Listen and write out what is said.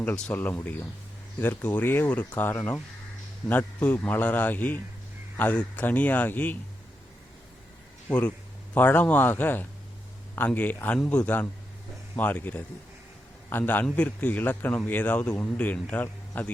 சொல்ல முடியும். இதற்கு ஒரே ஒரு காரணம், நட்பு மலராகி அது கனியாகி ஒரு பழமாக அங்கே அன்புதான் மாறுகிறது. அந்த அன்பிற்கு இலக்கணம் ஏதாவது உண்டு என்றால் அது.